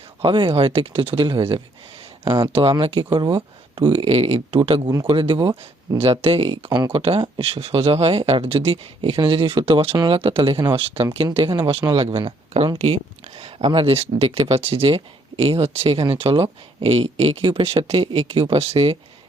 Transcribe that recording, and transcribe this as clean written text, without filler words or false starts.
হবে হয়তো, কিন্তু জটিল হয়ে যাবে। তো আমরা কি করব? টু, এই টুটা গুণ করে দেব যাতে এই অঙ্কটা সোজা হয়। আর যদি এখানে যদি সূত্র বসানো লাগতো, তাহলে এখানে বসাতাম, কিন্তু এখানে বসানো লাগবে না। কারণ কি? আমরা দেখতে পাচ্ছি যে এই হচ্ছে এখানে চলক, এই এ কিউবের সাথে এ কিউব আছে।